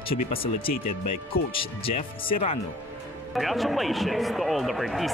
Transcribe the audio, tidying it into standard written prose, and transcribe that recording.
To be facilitated by Coach Jeff Serrano. Congratulations to all the participants.